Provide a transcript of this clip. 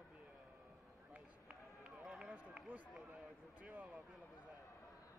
Dobije Bajčka, ali da je ovo nešto gusto, da je odlučivalo, bilo bi zajedno.